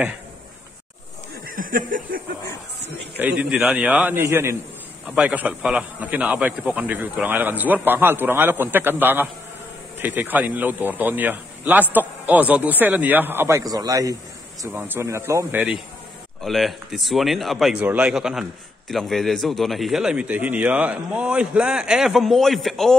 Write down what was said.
Hei din din a nia, ani hianin a bike a hralh phal a, nakinah a bike te pawh kan review tur a ngai la, kan zuar pah nghal tur a ngai la, contact kan dang a, thei thei khan in lo dawr dawn nia. Last stock aw zawh duh sel a nia a bike zawrh lai hi, chuvang chuanin a tlawm hle a ni. Awle, tichuanin a bike zawrh lai kha kan han tilang ve leh zeuh dawn a, hi helai mite hi nia, mawi hle e, va mawi ve aw.